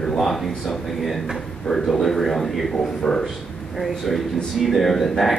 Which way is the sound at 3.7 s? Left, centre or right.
Centre.